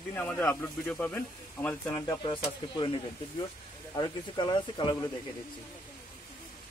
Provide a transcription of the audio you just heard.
দিন আমাদের upload video পাবেন। আমাদের চ্যানেলটা আপনারা সাবস্ক্রাইব করে নেবেন। তো ভিউয়ার্স, আরও কিছু কালার আছে, কালারগুলো দেখে দিচ্ছি।